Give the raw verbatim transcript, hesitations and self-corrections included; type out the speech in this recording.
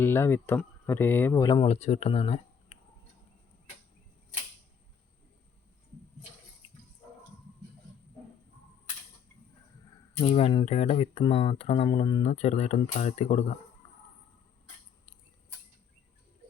എല്ലാ വിത്തും ഒരേപോലെ മുളച്ച് കിട്ടുന്നതാണ്. ഈ വെണ്ടയുടെ വിത്ത് മാത്രം നമ്മളൊന്ന് ചെറുതായിട്ടൊന്ന് താഴ്ത്തി കൊടുക്കുക.